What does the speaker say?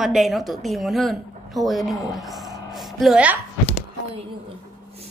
Mà để nó tự tìm còn hơn. Thôi đi ngủ. Lười lắm. Thôi đi ngủ.